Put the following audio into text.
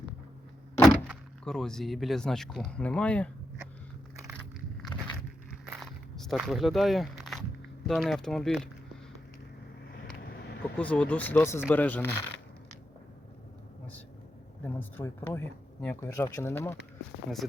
Корозії біля значку немає. Ось так виглядає даний автомобіль. По кузову досить збережений. Ось демонструю пороги, ніякої ржавчини нема. Не.